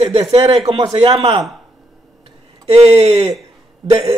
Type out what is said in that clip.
De ser, ¿cómo se llama?